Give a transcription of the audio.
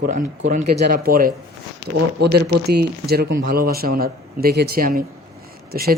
কোরআনকে যারা পড়ে, তো ওদের প্রতি যেরকম ভালোবাসা ওনার দেখেছি আমি, তো সে।